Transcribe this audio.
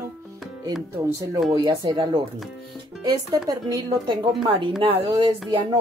Entonces lo voy a hacer al horno. Este pernil lo tengo marinado desde anoche.